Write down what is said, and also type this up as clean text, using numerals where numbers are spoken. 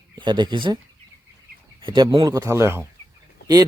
এয়া দেখিছে। এতিয়া মূল কথালৈ আহোঁ। এই।